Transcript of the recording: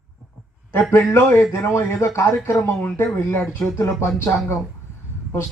ఏ పెళ్ళో ఏ దినమో ఏదో కార్యక్రమం ఉంటే వెళ్ళాడు. చేతిలో పంచాంగం.